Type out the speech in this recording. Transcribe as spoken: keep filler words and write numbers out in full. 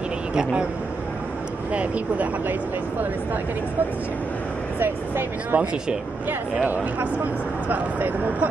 You know, you get Mhm. um, the people that have loads and loads of followers start getting sponsorship. So it's the same in our Sponsorship. Yeah, so Yeah. we have sponsors as well. So the more